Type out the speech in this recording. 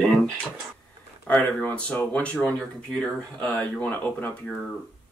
In. Alright everyone, so once you're on your computer, you want to open up your